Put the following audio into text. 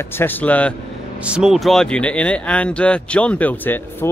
Tesla small drive unit in it, and John built it.